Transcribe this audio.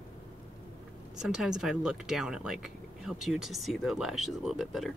Sometimes if I look down, it like helps you to see the lashes a little bit better.